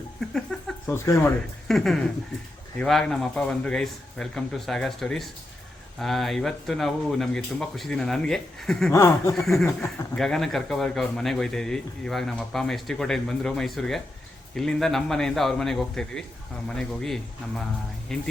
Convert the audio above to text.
Subscribe ಮಾಡಿ. ಇವಾಗ ನಮ್ಮ ಅಪ್ಪ ಬಂದರು. Guys, welcome to Saga Stories. ಇವತ್ತು ನಾವು ನಮಗೆ ತುಂಬ ಖುಷಿ ದಿನ ನನಗೆ. ಗಗನ ಕರ್ಕೊಬರಕ್ಕೆ ಅವ್ರ ಮನೆಗೆ ಹೋಗ್ತಾ ಇದೀವಿ. ಇವಾಗ ನಮ್ಮ ಅಪ್ಪ ಅಮ್ಮ ಎಸ್ ಟಿ ಕೋಟೆಯಿಂದ ಬಂದರು ಮೈಸೂರಿಗೆ. ಇಲ್ಲಿಂದ ನಮ್ಮ ಮನೆಯಿಂದ ಅವ್ರ ಮನೆಗೆ ಹೋಗ್ತಾ ಇದೀವಿ. ಅವ್ರ ಮನೆಗೆ ಹೋಗಿ ನಮ್ಮ ಹೆಂಡತಿ.